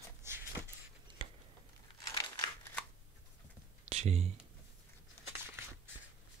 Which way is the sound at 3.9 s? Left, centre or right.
Right.